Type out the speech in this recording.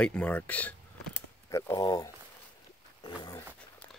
Bite marks at all. You know.